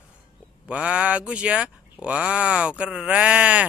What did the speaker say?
Bagus ya. Wow, keren.